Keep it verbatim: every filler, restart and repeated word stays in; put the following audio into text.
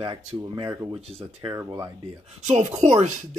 Back to America, which is a terrible idea. So, of course,